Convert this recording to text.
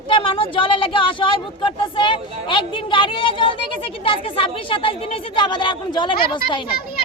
মানুষ জলে লেগে অসহায় বোধ করতেছে। একদিন গাড়ি জল দিয়ে গেছে, কিন্তু আজকে 26-27 দিন হয়েছে যে আমাদের আর কোনো জলের ব্যবস্থাই নেই।